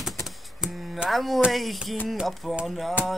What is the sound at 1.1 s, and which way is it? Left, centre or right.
Speech, centre.